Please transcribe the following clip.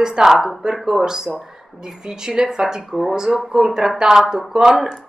È stato un percorso difficile, faticoso, contrattato con